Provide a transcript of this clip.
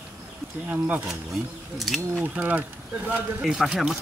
কেমবা করবো শালার। এই পাশে আমার।